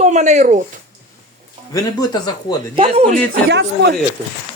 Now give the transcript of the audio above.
Мене й рот. Ви не будете заходити. Я з Та ну, я поліцією буду говорити.